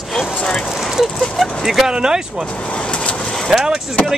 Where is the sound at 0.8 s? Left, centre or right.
Centre.